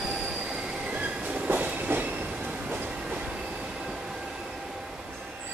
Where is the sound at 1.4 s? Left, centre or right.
Right.